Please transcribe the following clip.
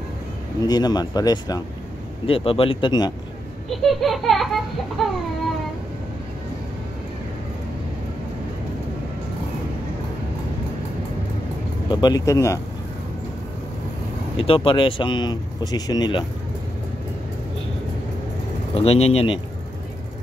Hindi naman, parehas lang. Hindi, pabaliktad nga. Pabaliktad nga. Ito parehas ang posisyon nila. Pag ganyan yan eh.